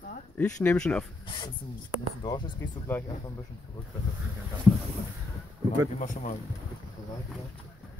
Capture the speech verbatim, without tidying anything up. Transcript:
Ich nehme schon auf. Wenn es ein, wenn's ein Dorsch ist, gehst du gleich einfach ein bisschen zurück, dann lässt du den Gas dann allein. Oh Gott. Geh mal schon mal ein bisschen zur Seite da.